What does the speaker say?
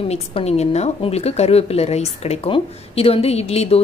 Mix பண்ணிங்கன்னா உங்களுக்கு கருவேப்பிலை ரைஸ் கிடைக்கும். இது வந்து இட்லி, தோசை.